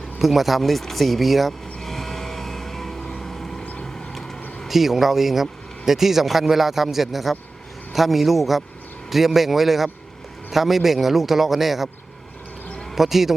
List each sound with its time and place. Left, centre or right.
0.2 s speech: centre
1.8 s vehicle: centre
3.6 s vehicle: left
4.7 s speech: centre
13.0 s speech: centre